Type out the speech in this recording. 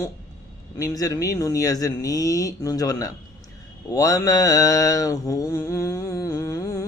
মিম জের মি, নুন ইয়া জের নি, নুন জবর না। ওয়ামা হুম।